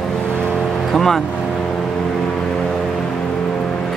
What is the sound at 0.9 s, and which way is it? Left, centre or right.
Speech, centre.